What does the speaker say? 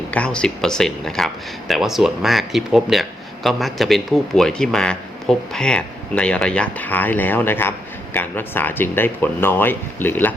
80-90% นะครับแต่ว่าส่วนมากที่พบเนี่ยก็มักจะเป็นผู้ป่วยที่มาพบแพทย์ในระยะท้ายแล้วนะครับการรักษาจึงได้ผลน้อยหรือรัก